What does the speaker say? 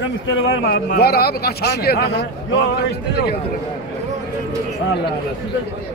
Müşteri var mı abi? Var abi, kaç kişi geldi? Hani? Yok işte yok. Geldiler. Allah Allah.